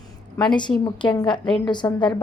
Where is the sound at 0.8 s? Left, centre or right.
Centre.